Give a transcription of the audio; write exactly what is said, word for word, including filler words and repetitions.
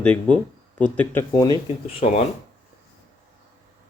দেখব প্রত্যেকটা কোণই কিন্তু সমান।